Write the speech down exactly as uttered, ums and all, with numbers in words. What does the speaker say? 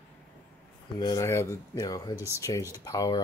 And then I have the, you know, I just changed the power.